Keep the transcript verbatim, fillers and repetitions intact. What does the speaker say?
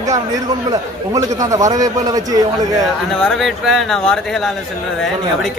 நீர்கொழும்புல உங்களுக்கு தான் அந்த வரவேற்புல வச்சு உங்களுக்கு அந்த வரவேற்பை நான் வார்த்தைகளால சொல்றேன். நீங்க அப்படி.